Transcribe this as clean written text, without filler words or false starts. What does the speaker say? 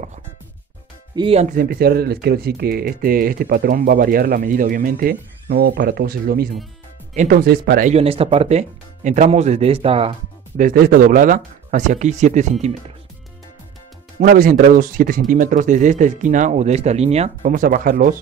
Abajo. Y antes de empezar les quiero decir que este patrón va a variar la medida, obviamente, no para todos es lo mismo. Entonces, para ello en esta parte entramos desde esta doblada hacia aquí 7 centímetros. Una vez entrados 7 centímetros desde esta esquina o de esta línea, vamos a bajar los